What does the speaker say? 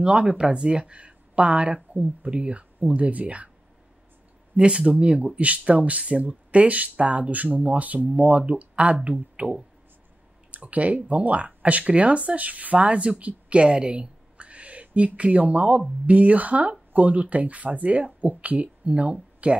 Enorme prazer para cumprir um dever. Nesse domingo, estamos sendo testados no nosso modo adulto. Ok? Vamos lá. As crianças fazem o que querem e criam maior birra quando tem que fazer o que não querem.